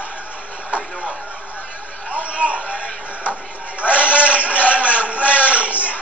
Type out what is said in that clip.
Ladies and gentlemen, please.